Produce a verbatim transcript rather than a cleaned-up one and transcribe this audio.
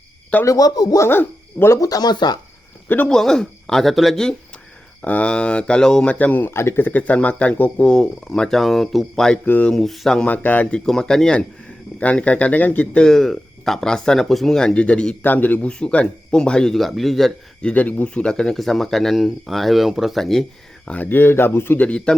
Tak boleh buat apa, buang lah. Walaupun tak masak, kena buang lah. Ha, satu lagi, uh, kalau macam ada kesan-kesan makan koko, macam tupai ke, musang makan, tikus makan ni kan. Kan kadang-kadang kan kita tak perasan apa semua kan, dia jadi hitam, jadi busuk kan, pun bahaya juga. Bila dia, dia jadi busuk dah kena kesan makanan uh, haiwan yang perosak ni, uh, dia dah busuk jadi hitam.